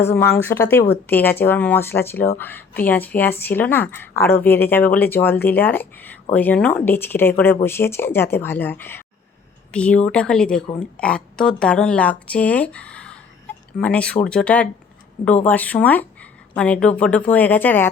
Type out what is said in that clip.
মাংসটাতেই ভর্তি হয়ে গেছে। এবার মশলা ছিল, পেঁয়াজ ফিয়াজ ছিল না, আরও বেড়ে যাবে বলে জল দিলে আরে ওই জন্য ডেচকিটাই করে বসিয়েছে যাতে ভালো হয়। ভিউটা খালি দেখুন, এত দারুণ লাগছে। মানে সূর্যটা ডোবার সময় মানে ডুবো ডুবো হয়ে গেছে আর।